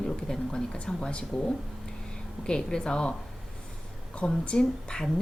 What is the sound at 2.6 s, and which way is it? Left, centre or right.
Speech, centre.